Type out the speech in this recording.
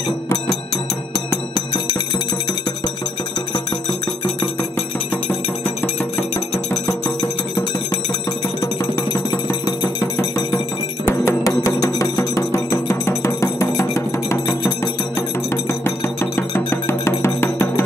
(no speech)